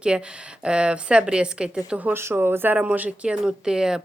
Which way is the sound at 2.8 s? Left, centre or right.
Right.